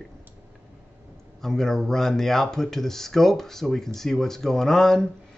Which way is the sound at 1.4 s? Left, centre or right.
Centre.